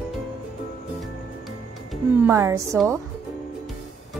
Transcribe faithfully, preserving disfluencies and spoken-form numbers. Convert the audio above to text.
Marso.